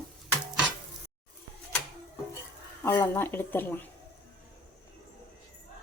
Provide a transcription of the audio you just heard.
அவ்வளோதான், எடுத்துடலாம்.